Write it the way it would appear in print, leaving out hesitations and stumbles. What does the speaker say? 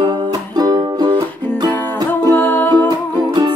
In other words.